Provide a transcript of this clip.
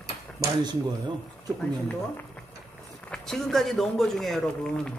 많이 싱거워요. 조금이 아니라. 지금까지 넣은 거 중에 여러분.